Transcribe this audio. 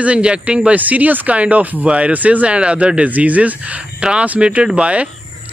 Injecting by serious kind of viruses and other diseases transmitted by।